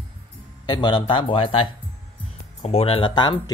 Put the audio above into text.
SM58 bộ hai tay. Còn bộ này là 8 triệu.